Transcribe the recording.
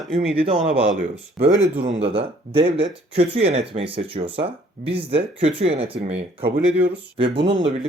Ümidi de ona bağlıyoruz. Böyle durumda da devlet kötü yönetmeyi seçiyorsa biz de kötü yönetilmeyi kabul ediyoruz ve bununla birlikte